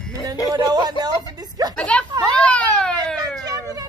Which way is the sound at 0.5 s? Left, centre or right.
Centre.